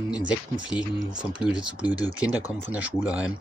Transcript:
Insekten fliegen von Blüte zu Blüte, Kinder kommen von der Schule heim.